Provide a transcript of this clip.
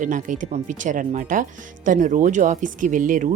నాకైతే పంపించారనమాట. తను రోజు ఆఫీస్కి వెళ్ళే రూట్.